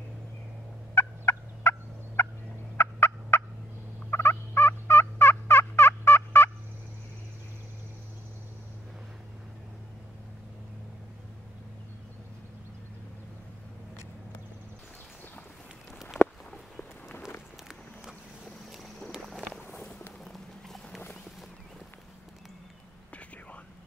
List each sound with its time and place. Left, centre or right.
0.9 s fowl: left
16.1 s walk: left
17.6 s vehicle: centre
19.2 s a sound: centre
20.2 s run: centre